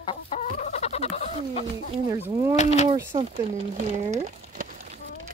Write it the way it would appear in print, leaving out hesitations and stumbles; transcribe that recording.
Let's see. And there's one more something in here.